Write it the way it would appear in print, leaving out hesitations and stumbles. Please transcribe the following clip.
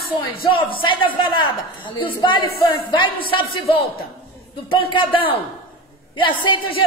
Jovem, sai das baladas, dos bailes funk, vai no sábado e volta, do pancadão. E aceita Jesus.